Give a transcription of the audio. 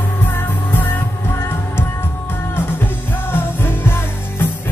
Because the night.